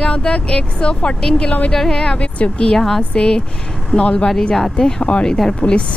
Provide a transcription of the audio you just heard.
गांव तक 114 किलोमीटर है अभी, जो कि यहाँ से नलबाड़ी जाते और इधर पुलिस।